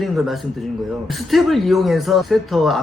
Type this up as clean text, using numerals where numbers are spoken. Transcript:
걸 말씀드리는 거예요. 스텝을 이용해서 세터와